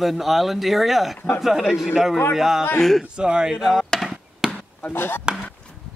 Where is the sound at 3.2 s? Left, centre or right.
Centre.